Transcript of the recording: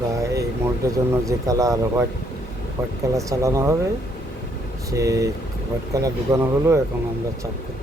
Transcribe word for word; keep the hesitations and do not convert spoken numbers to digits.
এই মোল্ডের জন্য যে colour white white colour চালানো হবে, সে হোয়াইট কালার ঢুকানো হলো। এখন আমরা চাপ।